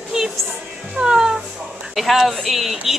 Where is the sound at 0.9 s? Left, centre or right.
Centre.